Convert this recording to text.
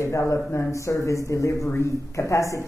Development, service delivery, capacity.